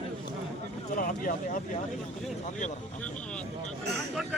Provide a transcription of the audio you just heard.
चला, आत घ्या, आत घ्या, आत घ्या, आत घ्या जरा.